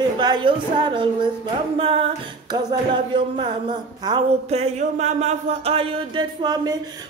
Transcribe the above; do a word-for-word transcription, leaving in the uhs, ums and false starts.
By your side always, mama, 'cause I love your mama. I will pay you, mama, for all you did for me.